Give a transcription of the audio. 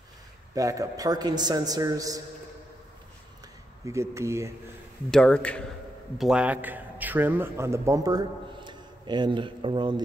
Backup parking sensors. You get the dark black trim on the bumper and around.